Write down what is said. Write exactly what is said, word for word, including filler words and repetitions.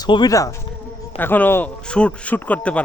ছবিটা এখনো shoot shoot করতে পারে।